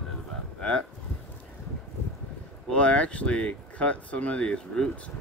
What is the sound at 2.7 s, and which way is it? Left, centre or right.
Speech, left.